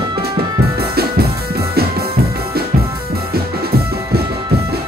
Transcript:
(no speech)